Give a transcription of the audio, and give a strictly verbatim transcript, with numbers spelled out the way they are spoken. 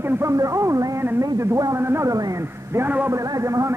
From their own land and made to dwell in another land. The Honorable Elijah Muhammad.